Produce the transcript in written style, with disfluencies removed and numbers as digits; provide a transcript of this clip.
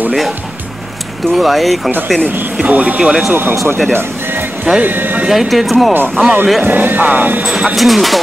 Le tulai khangthakte'n i bawl dik kei ua leh chu khangsawnte dia. Hiaite chu maw, amau leh a kin nu toh.